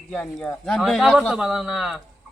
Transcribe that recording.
জ্ঞান গিয়া। আমার কাপড় তো ভালো না।